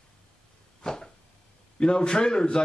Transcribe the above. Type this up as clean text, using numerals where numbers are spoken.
You know, trailers,